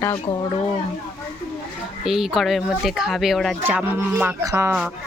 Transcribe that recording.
গরম, এই গরমের মধ্যে খাবে ওরা জাম মাখা।